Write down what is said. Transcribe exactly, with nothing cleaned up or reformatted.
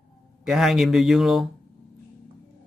Cả hai nghiệm đều dương luôn.